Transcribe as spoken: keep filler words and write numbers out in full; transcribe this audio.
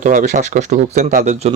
ভাবে শ্বাসকষ্ট ভুগছেন তাদের জন্য।